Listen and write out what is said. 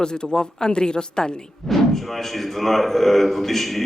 Прозвітував Андрій Розстальний. Починаючи з 2000.